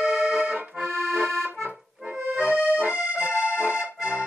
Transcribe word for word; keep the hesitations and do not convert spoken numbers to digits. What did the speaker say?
(no speech)